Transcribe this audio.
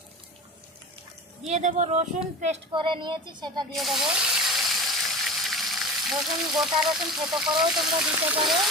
দিয়ে দেবো রসুন পেস্ট করে নিয়েছি, সেটা দিয়ে দেবো। রসুন, গোটা রসুন থেতো করেও তোমরা দিতে পারো।